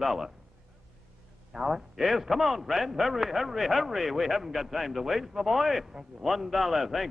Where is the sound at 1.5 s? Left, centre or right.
Centre.